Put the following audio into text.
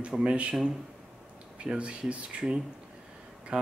Information, PS history.